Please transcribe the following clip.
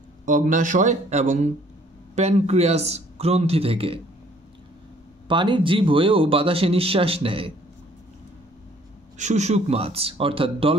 অগ্নাশয় এবং প্যানক্রিয়াস গ্রন্থি থেকে। পানির জীব হয়েও বাতাসে নিঃশ্বাস নেয় শুশুক মাছ অর্থাৎ।